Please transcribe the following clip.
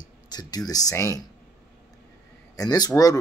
to do the same. And this world would